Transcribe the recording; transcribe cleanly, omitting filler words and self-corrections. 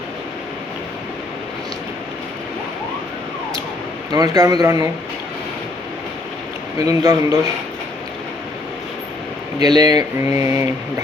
नमस्कार मित्रांनो, मी तुमचा संतोष. गेले